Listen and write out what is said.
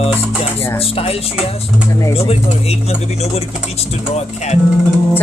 Style she has. It's amazing. Nobody thought 8 months baby, nobody could teach to draw a cat.